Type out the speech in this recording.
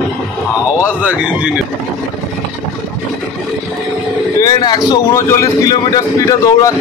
আওয়াজ দেখ ইঞ্জিনে। ট্রেন 139 কিলোমিটার স্পিডে দৌড়াচ্ছে।